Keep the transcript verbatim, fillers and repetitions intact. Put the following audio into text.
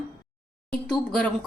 मी तूप गरम.